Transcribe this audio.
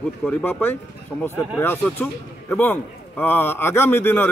କରିବା ପାଇଁ ସମସ୍ତେ ପ୍ରୟାସ ଅଛୁ ଏବଂ ଆଗାମୀ ଦିନରେ।